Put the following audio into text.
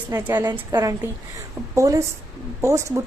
Challenge Karante police post.